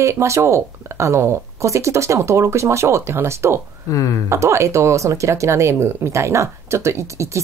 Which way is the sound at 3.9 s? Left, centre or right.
Left.